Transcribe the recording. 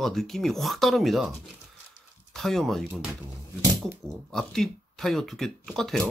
느낌이 확 다릅니다. 타이어만 이건데도 두껍고 앞뒤 타이어 두 개 똑같아요.